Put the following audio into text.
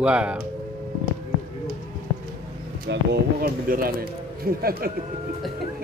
Gak gowo kan benderane.